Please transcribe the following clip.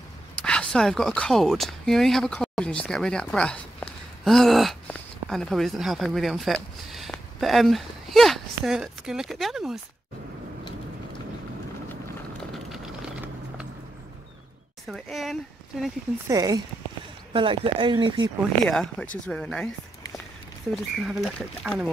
Sorry, I've got a cold. You only have a cold and you just get really out of breath. Ugh. And it probably doesn't help, I'm really unfit. But yeah, so let's go look at the animals. So we're in, don't know if you can see, we're like the only people here, which is really nice. So we're just going to have a look at the animals.